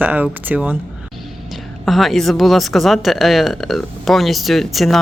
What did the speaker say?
Аукціон. Ага, і забула сказати, повністю ціна.